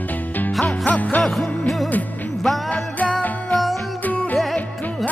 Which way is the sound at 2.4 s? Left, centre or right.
Centre.